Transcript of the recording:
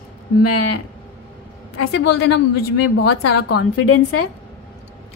मैं ऐसे बोलते ना, मुझ में बहुत सारा कॉन्फिडेंस है।